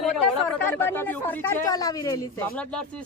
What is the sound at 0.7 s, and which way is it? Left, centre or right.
Speech, centre.